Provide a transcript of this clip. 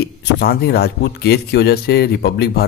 Sushant Singh Rajput case की वजह से रिपब्लिक भारत।